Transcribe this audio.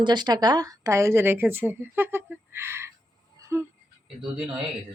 50 টাকা, তাই যে রেখেছে। দুদিন হয়ে গেছে।